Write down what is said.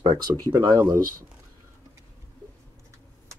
So keep an eye on those.